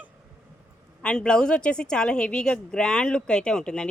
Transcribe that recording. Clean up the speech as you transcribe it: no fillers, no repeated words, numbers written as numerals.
And blouse వచ్చేసి చాలా హెవీగా గ్రాండ్ లుక్ అయితే ఉంటుందండి.